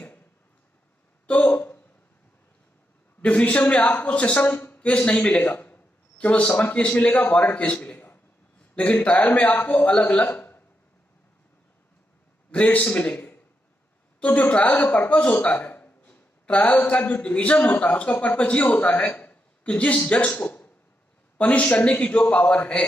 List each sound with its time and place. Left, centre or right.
1.2 s a sound: left
3.2 s a man's voice: left
4.7 s a man's voice: left
5.4 s a man's voice: left
12.4 s a man's voice: left
20.4 s a sound: left
21.4 s a man's voice: left